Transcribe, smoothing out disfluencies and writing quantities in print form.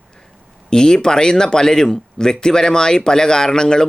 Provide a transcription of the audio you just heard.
ഈ പറയുന്ന പലരും വ്യക്തിപരമായി പല കാരണങ്ങളും.